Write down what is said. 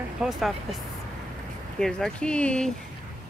Post office. Here's our key.